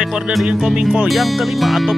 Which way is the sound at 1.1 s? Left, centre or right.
Centre.